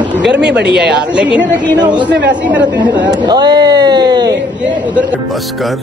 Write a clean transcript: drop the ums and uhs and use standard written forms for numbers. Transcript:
गर्मी बड़ी है यार, लेकिन देखी ना उसने वैसे ही मेरा दिल जलाया। ओए। ये उधर बस कर।